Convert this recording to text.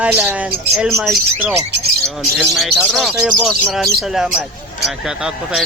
Pangalan, El Maestro. Ayun, El Maestro. Shoutout sa'yo, boss. Maraming salamat. Shout out po sa'yo.